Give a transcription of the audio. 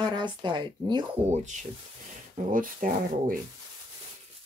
Растает не хочет. Вот второй.